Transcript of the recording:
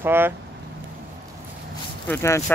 Car. We're gonna try.